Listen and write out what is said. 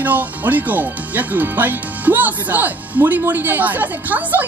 のお肉を約倍。うわ、すごい、もりもりで。すいません、感想。